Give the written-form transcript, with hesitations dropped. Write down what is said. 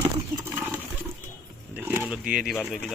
দেখি এগুলো দিয়ে দিই বাদ বাকি।